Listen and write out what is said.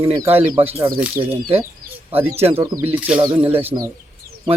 నేను కాయలు బాక్సులు ఆడ తెచ్చేది అంటే అది ఇచ్చేంతవరకు బిల్లు ఇచ్చేలాగా నిలేసినారు.